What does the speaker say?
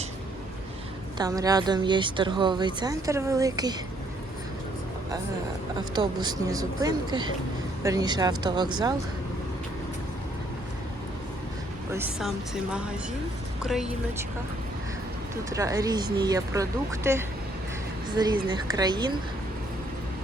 Там рядом є торговий центр великий, автобусні зупинки, верніше автовокзал. Ось сам цей магазин "Україночка". Тут різні є продукти з різних країн.